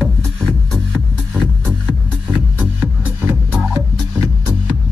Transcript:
(no speech)